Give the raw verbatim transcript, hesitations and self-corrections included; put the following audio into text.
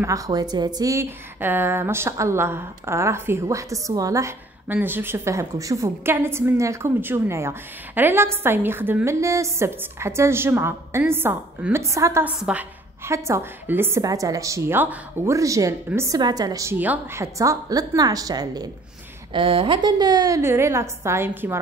مع خواتاتي. آه ما شاء الله راه فيه واحد الصوالح ما نجمش نفهمكم. شوفوا كاع نتمنى لكم تجوا هنايا. Relax Time يخدم من السبت حتى الجمعة، النساء من تسعة تاع الصباح حتى للسبعة تاع العشية، والرجال من السبعة تاع العشية حتى ل اثناعش تاع الليل. آه هذا le Relax Time كيما.